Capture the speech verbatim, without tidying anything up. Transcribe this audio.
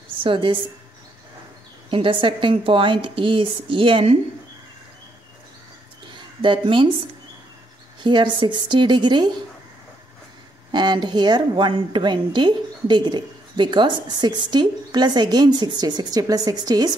So this intersecting point is N. That means here sixty degree and here one twenty degree, because sixty plus again sixty, sixty plus sixty is